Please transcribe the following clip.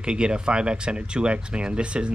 Could get a 5X and a 2X, man. This is